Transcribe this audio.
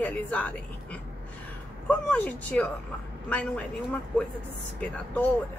Realizarem. Como a gente ama, mas não é nenhuma coisa desesperadora.